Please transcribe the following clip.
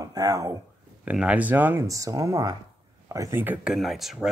Now. The night is young, and so am I. I think a good night's rest.